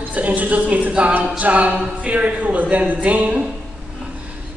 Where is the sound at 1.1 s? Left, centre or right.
Right.